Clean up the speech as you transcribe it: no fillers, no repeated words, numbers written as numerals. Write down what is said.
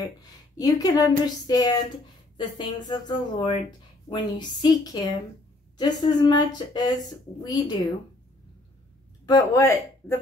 You can understand the things of the Lord when you seek Him just as much as we do. But what the